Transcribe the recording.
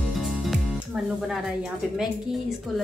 मन्नू बना रहा है यहाँ पे मैगी, इसको।